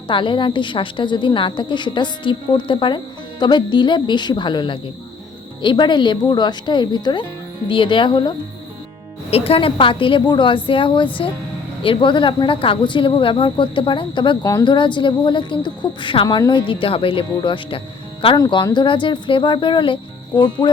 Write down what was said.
তালের আঁটির শ্বাসটা যদি না থাকে সেটা স্কিপ করতে পারেন, তবে দিলে বেশি ভালো লাগে। এইবারে লেবুর রসটা এর ভিতরে দিয়ে দেয়া হলো। এখানে পাতিলেবুর রস দেওয়া হয়েছে, এর বদলে আপনারা কাগজি লেবু ব্যবহার করতে পারেন, তবে গন্ধরাজ লেবু হলে কিন্তু খুব সামান্যই দিতে হবে লেবুর রসটা, কারণ গন্ধরাজের ফ্লেভার বেরোলে কর্পূরের।